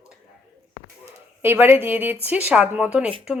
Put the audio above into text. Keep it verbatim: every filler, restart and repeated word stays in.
এইবারে দিয়ে দিচ্ছি স্বাদ মতন একটু।